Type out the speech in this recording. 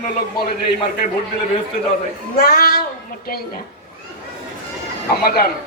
লোক বলে যে এই মার্কায় ভোট দিলে বেহেশতে যাওয়া যায়? না, মোটেই না। আম্মা যান।